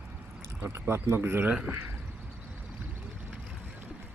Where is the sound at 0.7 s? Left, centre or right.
Right.